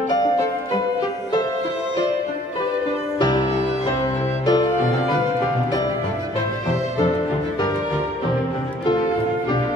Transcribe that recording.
(no speech)